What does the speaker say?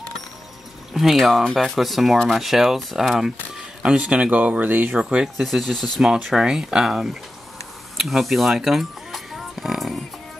Hey y'all, I'm back with some more of my shells. I'm just going to go over these real quick. This is just a small tray. I hope you like them.